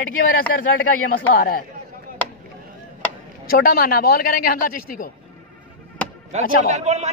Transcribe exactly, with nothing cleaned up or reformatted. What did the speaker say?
की वजह से रिजल्ट का ये मसला आ रहा है। छोटा माना बॉल करेंगे हमजा चिश्ती को। अच्छा बॉल।